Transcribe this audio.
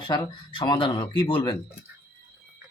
সমস্যার সমাধান হলো, কি বলবেন?